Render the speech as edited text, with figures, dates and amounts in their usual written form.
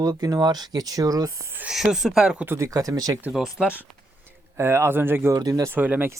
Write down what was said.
Günü var. Geçiyoruz. Şu süper kutu dikkatimi çekti dostlar. Az önce gördüğümde söylemek